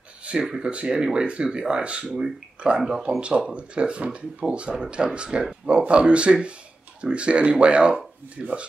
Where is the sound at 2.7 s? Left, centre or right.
Centre.